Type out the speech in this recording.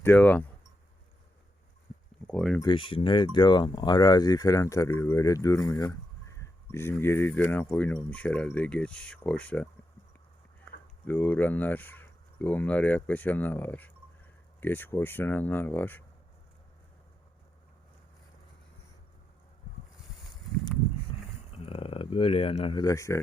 Devam. Koyunun peşinde devam. Arazi falan tarıyor, böyle durmuyor. Bizim geri dönen koyun olmuş herhalde. Geç koçla doğuranlar, doğumlara yaklaşanlar var. Geç koçlananlar var. Böyle yani arkadaşlar.